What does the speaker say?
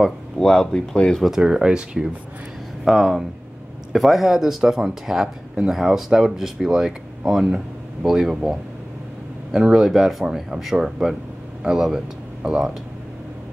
Loudly plays with her ice cube. If I had this stuff on tap in the house, that would just be like unbelievable and really bad for me, I'm sure, but I love it a lot.